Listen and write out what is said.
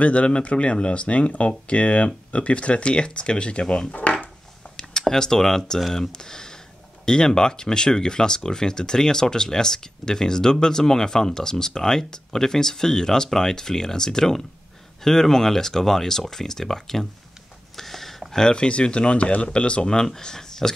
Vidare med problemlösning och uppgift 31 ska vi kika på. Här står det att i en back med 20 flaskor finns det tre sorters läsk. Det finns dubbelt så många Fanta som Sprite och det finns fyra Sprite fler än citron. Hur många läsk av varje sort finns det i backen? Här finns ju inte någon hjälp eller så, men jag ska